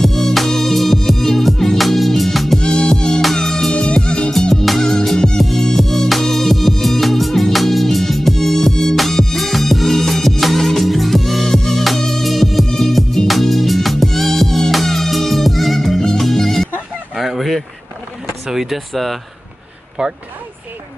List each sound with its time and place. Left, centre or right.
0.0 s music: centre
2.6 s music: centre
3.2 s music: centre
3.7 s music: centre
4.3 s music: centre
17.1 s a sound: centre
18.5 s speech: centre
20.0 s speech: centre